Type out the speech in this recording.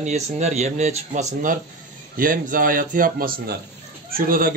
Yesinler, yemliğe çıkmasınlar, yem zayiatı yapmasınlar. Şurada da